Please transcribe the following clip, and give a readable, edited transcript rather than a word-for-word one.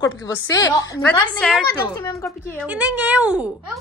Corpo que você, não, vai dar certo. Nenhuma delas tem o mesmo corpo que eu. E nem eu. Eu